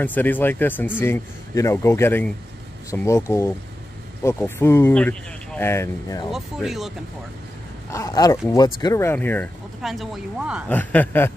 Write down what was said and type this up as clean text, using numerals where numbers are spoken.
Cities like this and seeing, you know, go getting some local food and, you know. Well, what food are you looking for? I don't. What's good around here? Well, it depends on what you want.